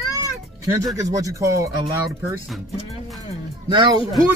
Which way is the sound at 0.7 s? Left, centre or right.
Centre.